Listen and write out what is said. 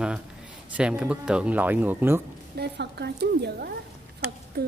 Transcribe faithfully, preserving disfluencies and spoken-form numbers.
Xem cái bức tượng lội ngược nước. Đây Phật chính giữa, Phật từ.